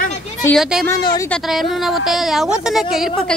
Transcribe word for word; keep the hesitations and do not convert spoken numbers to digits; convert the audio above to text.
Si yo te mando ahorita a traerme una botella de agua, tenés que ir porque...